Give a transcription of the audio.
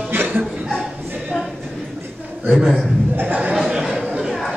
Amen.